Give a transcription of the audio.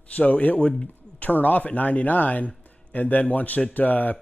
So it would turn off at 99, and then once it